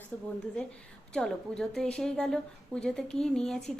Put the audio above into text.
বন্ধুদের। চলো, পুজো তো এসেই গেল, পুজোতে কী নিয়েছি।